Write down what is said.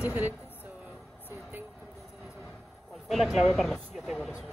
Diferentes, so, sí, tengo confianza en eso. ¿Cuál fue la clave para los 7 goles hoy?